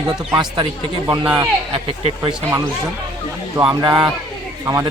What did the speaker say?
বিগত 5 তারিখ থেকে বন্যা এফেক্টেড হয়েছে মানুষজন। তো আমরা আমাদের